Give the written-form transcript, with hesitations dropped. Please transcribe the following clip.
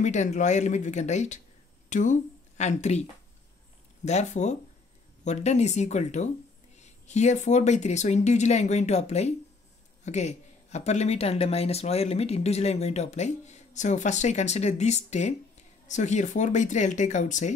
Limit and lower limit we can write 2 and 3. Therefore, work done is equal to here 4 by 3. So individually I am going to apply. Okay, upper limit and minus lower limit individually I am going to apply. So first I consider this term. So here 4 by 3 I will take outside.